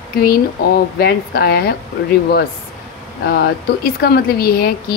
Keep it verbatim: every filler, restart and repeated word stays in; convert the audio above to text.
Queen of wands का आया है रिवर्स। तो इसका मतलब ये है कि।